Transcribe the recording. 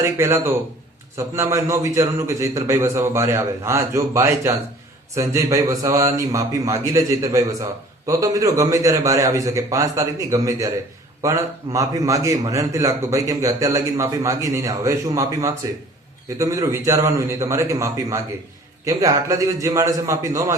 તારીખ પહેલા તો સપનામાં ન વિચારવાનું કે ચૈતરભાઈ વસાવા બહાર આવે. હા, જો બાય ચાન્સ સંજયભાઈ વસાવાની માફી માગી લે ચૈતરભાઈ વસાવા, તો મિત્રો ગમે ત્યારે બહાર આવી શકે, 5 તારીખની ગમે ત્યારે. પણ માફી માગે મને નથી લાગતું ભાઈ, કેમ કે અત્યાર લગીન માફી માગી નહીં ને હવે શું માફી માગશે એ તો મિત્રો વિચારવાનું નહીં તમારે કે માફી માગે, કેમ કે આટલા દિવસ જે માણસે માફી ન માગી.